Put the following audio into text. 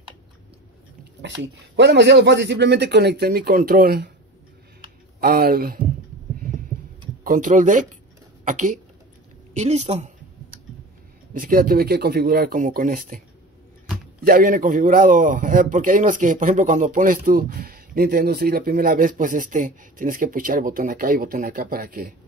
Así. Fue demasiado fácil, simplemente conecté mi control al control deck aquí y listo. Ni siquiera tuve que configurar como con este. Ya viene configurado, porque hay unos que, por ejemplo, cuando pones tu Nintendo Switch la primera vez, pues tienes que puchar botón acá y botón acá para que.